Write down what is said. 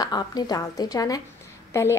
आपने डालते जाना है। पहले।